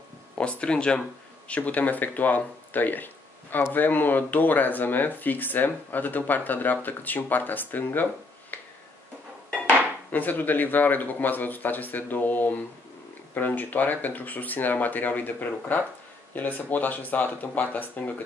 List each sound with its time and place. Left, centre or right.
0.4 s speech: centre
10.1 s speech: left